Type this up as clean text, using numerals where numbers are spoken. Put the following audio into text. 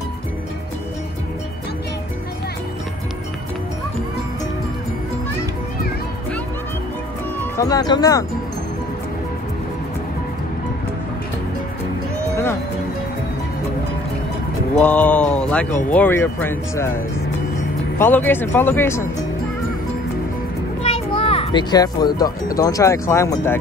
Come down, come down. Come down. Whoa, like a warrior princess. Follow Grayson, follow Grayson. Be careful, don't try to climb with that.